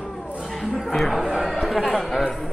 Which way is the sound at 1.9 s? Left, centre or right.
Centre.